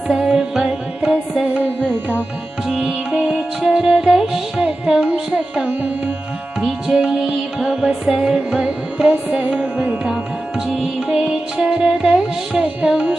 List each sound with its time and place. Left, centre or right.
0.1 s music: centre
2.6 s music: centre
9.4 s music: right
9.7 s music: right
12.9 s carnatic music: centre